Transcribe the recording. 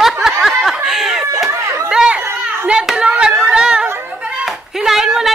Ne, tulungan mo na. Hilahin mo na.